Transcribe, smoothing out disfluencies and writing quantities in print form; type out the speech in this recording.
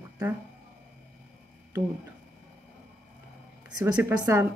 tá? Todo. Se você passar